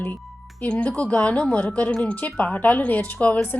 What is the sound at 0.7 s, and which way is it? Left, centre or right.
A woman's voice, centre.